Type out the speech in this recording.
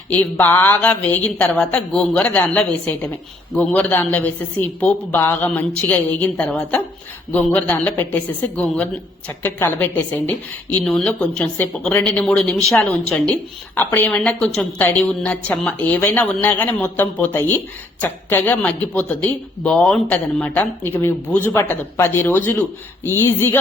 ఇవి బాగా వేగిన తర్వాత గోంగూర దానిలో వేసేయటమే. గోంగూర దానిలో వేసేసి పోపు బాగా మంచిగా వేగిన తర్వాత గోంగూర దానిలో పెట్టేసేసి గోంగూర చక్కగా కలబెట్టేసేయండి. ఈ నూనెలో కొంచెం సేపు ఒక 2-3 నిమిషాలు ఉంచండి. అప్పుడు ఏమైనా కొంచెం తడి ఉన్న చెమ్మ ఏవైనా ఉన్నా కానీ మొత్తం పోతాయి, చక్కగా మగ్గిపోతుంది, బాగుంటది అనమాట. ఇక మీకు బూజు పట్టదు. 10 రోజులు ఈజీగా.